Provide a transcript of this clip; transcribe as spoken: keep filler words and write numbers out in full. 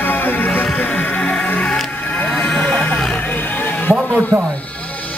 One more time.